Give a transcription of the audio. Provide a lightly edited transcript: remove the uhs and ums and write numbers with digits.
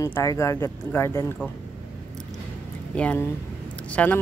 Entire garden ko. Yan. Sana.